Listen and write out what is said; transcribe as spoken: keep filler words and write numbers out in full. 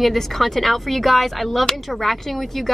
This content out for you guys. I love interacting with you guys.